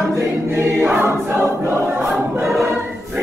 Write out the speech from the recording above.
In the arms of Northumberland.